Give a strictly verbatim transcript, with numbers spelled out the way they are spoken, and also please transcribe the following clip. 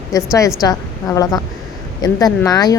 Extra extra அவ்வளோதான். எந்த நாயும்.